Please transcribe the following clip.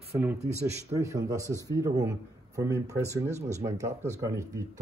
Und diese Striche, und das ist wiederum vom Impressionismus, man glaubt das gar nicht, wie